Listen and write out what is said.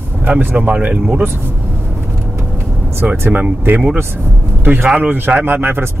Ja, wir sind im manuellen Modus. So, jetzt sind wir im D-Modus. Durch rahmenlosen Scheiben hat man einfach das